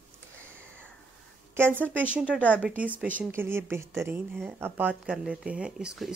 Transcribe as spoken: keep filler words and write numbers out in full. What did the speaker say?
Cancer patient और diabetes patient के लिए बेहतरीन है। अब बात कर लेते हैं इसको।